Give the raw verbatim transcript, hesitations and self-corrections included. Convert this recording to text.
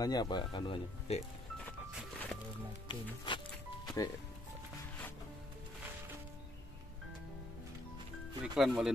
Apa kandungannya? Dek. Dek. Iklan boleh.